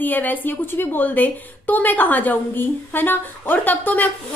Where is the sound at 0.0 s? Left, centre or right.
Left.